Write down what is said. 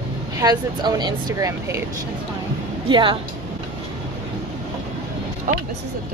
Has its own Instagram page. That's fine. Yeah. Oh, this is a